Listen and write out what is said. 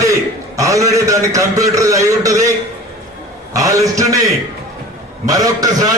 Already దాన్ని computer అయి ఉంటది. ఆ లిస్టుని మరొక్కసారి.